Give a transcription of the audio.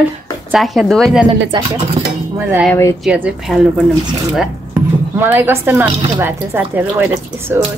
चाख्यो, दुवैजनाले चाख्यो, मजा आयो। अब यो चिया चाहिँ फाल्नुपर्ने हुन्छ। मलाई कस्तो नमिठो भएको थियो साथीहरू, मैले यसो।